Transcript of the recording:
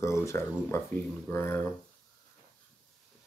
Cold, try to root my feet in the ground.